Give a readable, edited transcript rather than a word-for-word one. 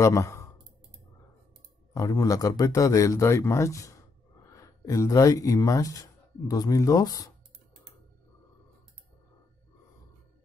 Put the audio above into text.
Programa. Abrimos la carpeta del Drive Image, el Drive Image 2002.